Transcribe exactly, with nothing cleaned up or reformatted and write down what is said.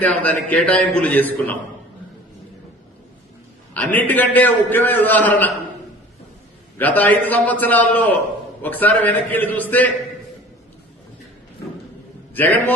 దాన్ని కేటాయింపులు చేసుకున్నాం. అన్నింటికంటే ముఖ్యమైన ఉదాహరణ, గత ఐదు సంవత్సరాల్లో ఒకసారి వెనక్కి వెళ్ళి చూస్తే జగన్మోహన్.